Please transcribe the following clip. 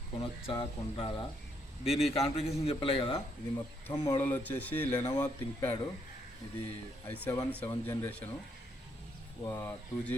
కొనొచ్చా కొనరాదా? దీని కాన్ఫిగరేషన్ చెప్పలే కదా. ఇది మొత్తం మోడల్ వచ్చేసి లెనోవో థింక్ప్యాడ్. ఇది i7 7th generation, 2 GB.